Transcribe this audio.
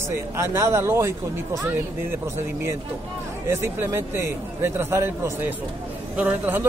A nada lógico ni de procedimiento. Es simplemente retrasar el proceso. Pero retrasando